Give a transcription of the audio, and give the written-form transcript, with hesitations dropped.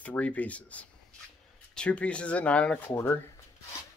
Three pieces. Two pieces at 9 1/4.